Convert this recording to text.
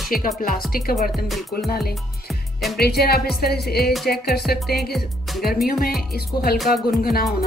शीशे का, प्लास्टिक का बर्तन बिल्कुल ना लें। टेम्परेचर आप इस तरह से चेक कर सकते हैं कि गर्मियों में इसको हल्का गुनगुना होना।